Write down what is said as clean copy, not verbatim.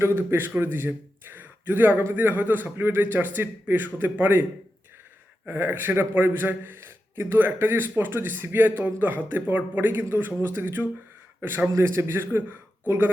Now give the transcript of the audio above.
কিন্তু পেশ করে দিয়েছে। যদি আগামী দিনে হয়তো সাপ্লিমেন্টারি চার্জশিট পেশ হতে পারে, সেটা পরের বিষয়। কিন্তু একটা জিনিস স্পষ্ট যে সিবিআই তদন্ত হাতে পাওয়ার পরেই কিন্তু সমস্ত কিছু সামনে এসেছে। বিশেষ করে কলকাতা।